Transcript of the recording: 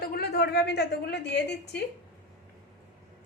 যতগুলো ধরবে আমি ততগুলো দিয়ে দিচ্ছি।